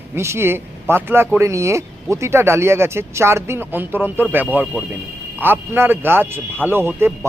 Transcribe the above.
মিশিয়ে পাতলা করে নিয়ে প্রতিটা ডালিয়া গাছে 4 দিন অন্তর অন্তর ব্যবহার করবেন। আপনার গাছ ভালো হতে।